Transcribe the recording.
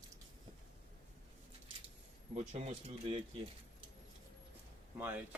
Бо чомусь люди, які мають